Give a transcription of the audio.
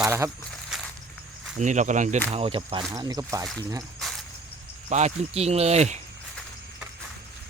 ป่าแล้วครับ อันนี้เรากำลังเดินทางออกจากป่านะฮะนี่ก็ป่าจริงฮะ ป่าจริง ๆ เลย